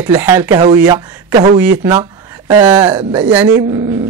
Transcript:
الحال كهويتنا يعني.